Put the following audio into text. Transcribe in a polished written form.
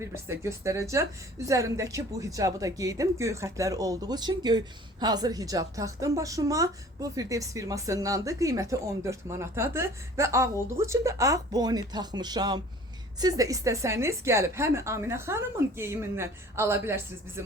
Bir-bir sizə göstərəcəm. Üzərimdəki bu hicabı da geydim. Göy xətləri olduğu üçün göy hazır hicab taxdım başıma. Bu Firdevs firmasındandır. Qiyməti 14 manatadır və ağ olduğu üçün də ağ boni taxmışam. Siz də istəsəniz gəlib həmin Aminə xanımın geyimindən ala bilərsiniz bizim.